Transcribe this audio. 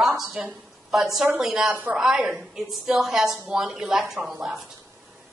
Oxygen, but certainly not for iron. It still has one electron left.